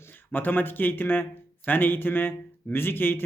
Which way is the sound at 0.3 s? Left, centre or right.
Left.